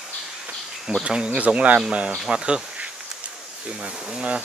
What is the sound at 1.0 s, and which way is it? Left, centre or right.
Speech, centre.